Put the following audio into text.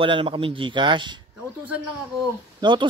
Wala naman kaming Gcash. Nautusan lang ako. Nautos.